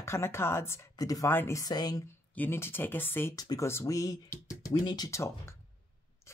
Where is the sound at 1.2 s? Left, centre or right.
Left.